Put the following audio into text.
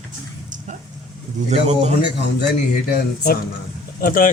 এটা ওখানে খাওয়া যায়নি, এটা না।